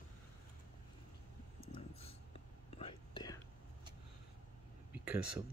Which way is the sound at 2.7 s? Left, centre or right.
Centre.